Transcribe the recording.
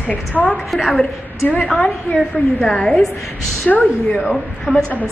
TikTok. I would do it on here for you guys, show you how much of a